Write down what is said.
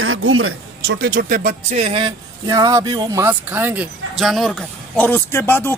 यहाँ घूम रहे छोटे छोटे बच्चे हैं, यहाँ अभी वो मांस खाएंगे जानवर का और उसके बाद वो।